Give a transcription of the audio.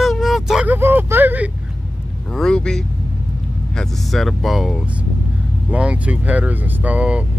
That's what I'm talking about, baby. Ruby has a set of balls. Long tube headers installed.